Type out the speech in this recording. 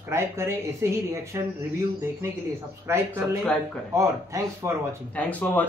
Subscribe करें, ऐसे ही reaction review देखने के लिए सब्सक्राइब कर लें। सब्सक्राइब करें। और thanks for watching. Thanks for watching.